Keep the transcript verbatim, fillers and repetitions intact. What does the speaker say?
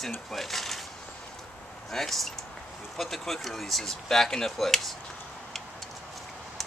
Into place. Next, we put the quick releases back into place.